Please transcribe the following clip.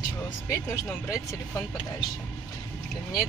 Чего успеть, нужно убрать телефон подальше. Для меня.